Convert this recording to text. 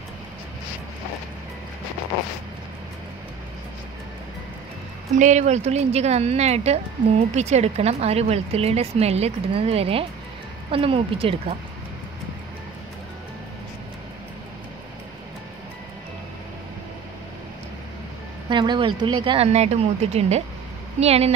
നമ്മുടെ ഒരു വെളുത്തുള്ളി ഇഞ്ചിയൊക്കെ നന്നായിട്ട് മൂപ്പിച്ചെടുക്കണം. ആ ഒരു വെളുത്തുള്ളിയുടെ സ്മെല്ല് കിട്ടുന്നത് വരെ ഒന്ന് മൂപ്പിച്ചെടുക്കാം. അപ്പോൾ നമ്മുടെ വെളുത്തുള്ളിയൊക്കെ നന്നായിട്ട് മൂത്തിട്ടുണ്ട്. ഇനിയാണ്